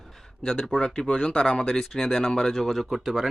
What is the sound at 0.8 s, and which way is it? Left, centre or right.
Speech, centre.